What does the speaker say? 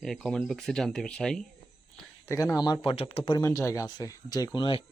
Comment বক্সে জানতে চাই। তো এখানে আমার পর্যাপ্ত পরিমাণ জায়গা আছে, যে কোনো এক।